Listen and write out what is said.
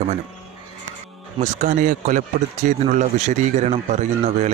നിഗമനം. മുസ്കാനയെ കൊലപ്പെടുത്തിയതിനുള്ള വിശദീകരണം പറയുന്ന വേള.